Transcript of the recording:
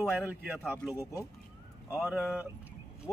Viral किया था आप लोगों को और।